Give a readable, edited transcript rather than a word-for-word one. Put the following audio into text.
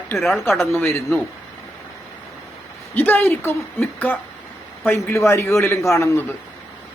മറ്റൊരാൾ കടന്നു വരുന്നു. ഇതായിരിക്കും മിക്ക പൈങ്കിളി വാരികകളിലും കാണുന്നത്.